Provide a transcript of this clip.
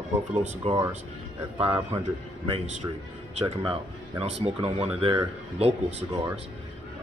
Buffalo Cigars at 500 Main Street. Check them out. And I'm smoking on one of their local cigars.